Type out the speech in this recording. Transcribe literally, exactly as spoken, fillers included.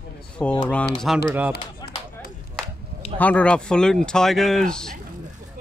Four runs, hundred up. hundred up for Luton Tigers.